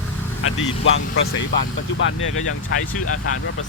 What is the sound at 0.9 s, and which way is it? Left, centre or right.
Speech, left.